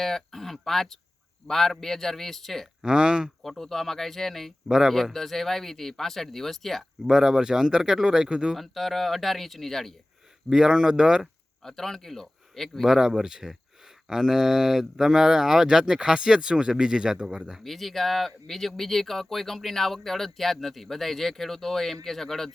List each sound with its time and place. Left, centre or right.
0.0 s speech: centre
2.8 s speech: centre
3.4 s speech: centre
4.7 s speech: centre
5.1 s speech: centre
7.0 s speech: centre
8.5 s speech: centre
10.5 s speech: centre
11.6 s a man's voice: centre
12.8 s speech: centre
17.6 s speech: centre